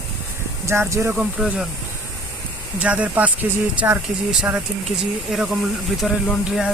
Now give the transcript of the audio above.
যার যেরকম প্রয়োজন, যাদের 5 KG, 4 KG, 3.5 KG এরকম ভিতরে লন্ড্রি।